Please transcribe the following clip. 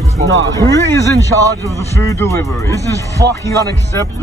No, who is in charge of the food delivery? This is fucking unacceptable.